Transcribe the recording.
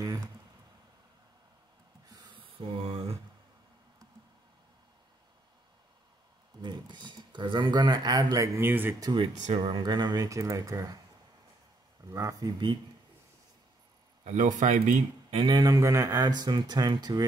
Fall mix, because I'm gonna add like music to it, so I'm gonna make it like a lo-fi beat, a lo-fi beat, and then I'm gonna add some time to it.